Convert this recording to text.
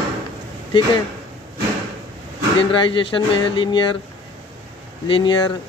ठीक है, लीनियराइजेशन में है लीनियर, लीनियर।